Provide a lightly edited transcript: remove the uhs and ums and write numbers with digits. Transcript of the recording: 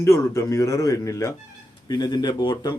ഉള്ളൂ കേട്ടോ, മിറർ വരുന്നില്ല. പിന്നെ ഇതിന്റെ ബോട്ടം.